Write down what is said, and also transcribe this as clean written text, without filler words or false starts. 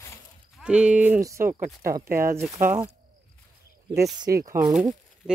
300 कट्टा प्याज का देसी खाणू।